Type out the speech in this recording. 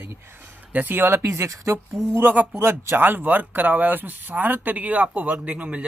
जैसे ये वाला पीस देख सकते हो, पूरा का पूरा जाल वर्क करा हुआ है, उसमें सारे तरीके का आपको वर्क देखने को मिल जाएगा।